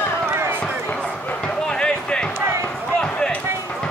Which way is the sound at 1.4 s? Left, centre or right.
Centre.